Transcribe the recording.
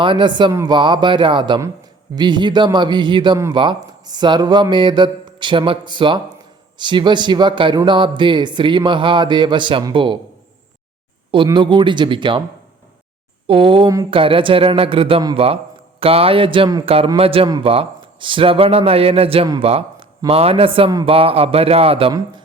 മാനസം വാപരാധം വിഹിതമവിഹിതം വ സർവമേതത് ക്ഷമസ്വ ശിവ ശിവ കരുണാബ്ധേ ശ്രീമഹാദേവ ശംഭോ. ഒന്നുകൂടി ജപിക്കാം. ഓം കരചരണകൃതം വ കായജം കർമ്മജം വ ശ്രവണനയനജം വ മാനസം വാ അപരാധം.